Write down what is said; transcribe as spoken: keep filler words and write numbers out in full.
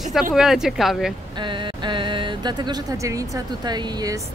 Się zapowiada ciekawie. E, e, dlatego, że ta dzielnica tutaj jest.